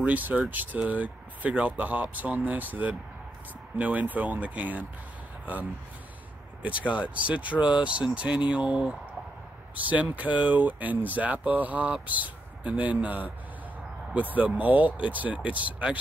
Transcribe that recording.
Research to figure out the hops on this. That no info on the can. It's got Citra, Centennial, Simcoe, and Zappa hops, and then with the malt, it's